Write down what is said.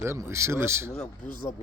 Değil mi? Işıl ışıl. Hocam buzla.